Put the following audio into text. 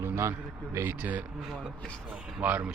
Bulunan beyti varmış.